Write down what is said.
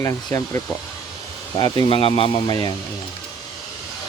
Siyempre po sa ating mga mamamayan. Ayan.